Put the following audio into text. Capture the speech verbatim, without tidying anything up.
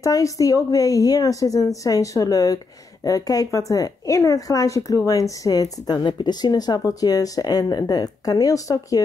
Details die ook weer hier aan zitten zijn zo leuk. Uh, kijk wat er in het glaasje glühwein zit. Dan heb je de sinaasappeltjes en de kaneelstokjes.